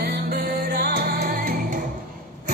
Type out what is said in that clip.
Remembered I.